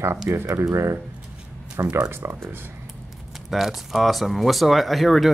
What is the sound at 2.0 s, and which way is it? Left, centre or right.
Speech, right.